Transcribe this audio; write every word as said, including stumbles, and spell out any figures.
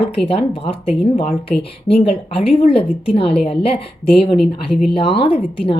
வாழ்க்கைதான் வார்த்தையின் வாழ்க்கை. நீங்கள் அழிவுள்ள வித்தினாலே அல்ல, தேவனின் அழிவில்லாத வித்தினாலே.